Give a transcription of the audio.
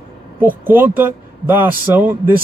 Por conta da ação desse